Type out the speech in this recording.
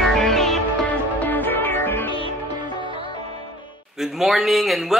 Good morning and